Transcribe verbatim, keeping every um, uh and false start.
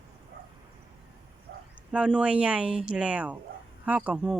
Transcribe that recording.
เลาหน่วยใหญ่แล้วเราก็รู้